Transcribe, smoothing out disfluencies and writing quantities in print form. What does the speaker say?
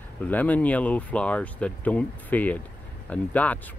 Lemon yellow flowers that don't fade. And that's